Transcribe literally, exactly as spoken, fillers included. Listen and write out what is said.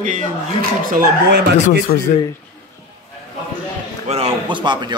YouTube solo boy. I'm about to get This one's for you. Zay. But uh, what's poppin', y'all?